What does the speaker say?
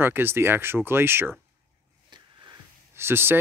Truck is the actual glacier. So say